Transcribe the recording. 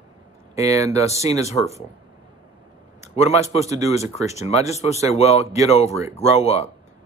and seen as hurtful? What am I supposed to do as a Christian? Am I just supposed to say, well, get over it, grow up?